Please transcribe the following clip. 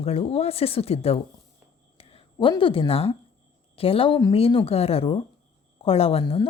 ವಾಸಿಸುತ್ತಿದ್ದವು. ಒಂದು ದಿನ ಕೆಲವು ಮೀನುಗಾರರು ಕೊಳವನ್ನು.